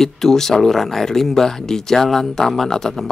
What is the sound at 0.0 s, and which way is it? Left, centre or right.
Speech, centre.